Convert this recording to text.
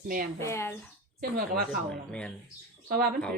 แม่นค่ะ แม่น เส้นหวยก็ว่าเขาล่ะ แม่น เพราะว่ามันเป็น